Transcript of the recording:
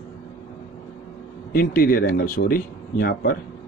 Interior angle, sorry, यहाँ पर।